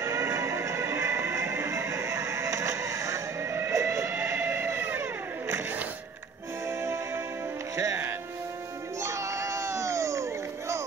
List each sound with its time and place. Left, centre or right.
0.0 s music: right
6.7 s music: right
9.0 s crowd: right